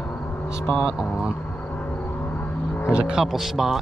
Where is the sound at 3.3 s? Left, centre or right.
Centre.